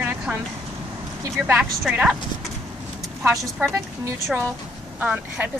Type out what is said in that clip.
Gonna come, keep your back straight up. Posture's perfect, neutral head.